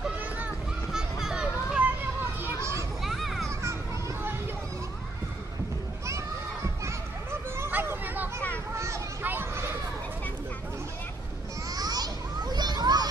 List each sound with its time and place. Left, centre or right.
0.9 s children playing: centre
2.4 s children playing: right
3.0 s children playing: centre
6.0 s a sound: right
8.7 s a sound: right
9.2 s children playing: right
11.7 s children playing: right